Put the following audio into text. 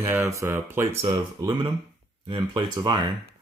We have plates of aluminum and then plates of iron.